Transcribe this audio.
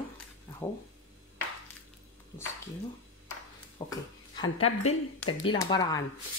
اهو، نص كيلو. Okay، هنتبل. التتبيله عبارة عن